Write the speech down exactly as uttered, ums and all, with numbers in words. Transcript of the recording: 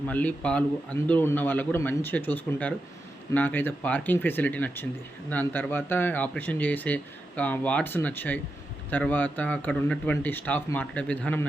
మళ్ళీ పాలు అందులో ఉన్న వాళ్ళు కూడా మంచిగా చూసుకుంటారు. నాకైతే పార్కింగ్ ఫెసిలిటీ నచ్చింది. దాని తర్వాత ఆపరేషన్ చేసే వార్డ్స్ నచ్చాయి. తర్వాత అక్కడ ఉన్నటువంటి స్టాఫ్ మాట్లాడే విధానం.